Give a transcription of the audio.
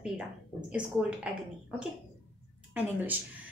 Pida is called agony, okay, in English.